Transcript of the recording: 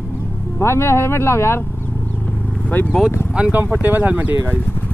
भाई मेरा हेलमेट लाओ यार। भाई बहुत अनकंफर्टेबल हेलमेट है गाइस।